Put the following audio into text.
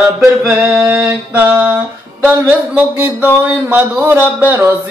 Perfecta, tal vez poquito inmadura, pero